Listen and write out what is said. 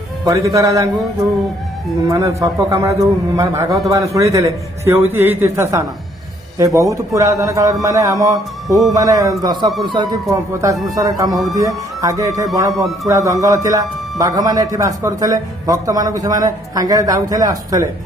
ପରୀକ୍ଷିତ ରାଜାଙ୍କୁ ଯୋଉ ମାନେ ସର୍ପ କାମଡ଼ା ଯୋଉ ମାନେ ଭାଗବତ ମାନେ ଶୁଣେଇଥିଲେ, ସିଏ ହେଉଛି ଏଇ ତୀର୍ଥସ୍ଥାନ। ଏ ବହୁତ ପୁରାତନ କାଳରେ, ମାନେ ଆମ କୋଉ ମାନେ 10 ପୁରୁଷ କି 50 ପୁରୁଷର କାମ ହଉଛି। ଆଗେ ଏଠି ବଣ ପୁରା ଜଙ୍ଗଲ ଥିଲା, ବାଘମାନେ ଏଠି ବାସ କରୁଥିଲେ, ଭକ୍ତମାନଙ୍କୁ ସେମାନେ ସାଙ୍ଗରେ ଯାଉଥିଲେ ଆସୁଥିଲେ।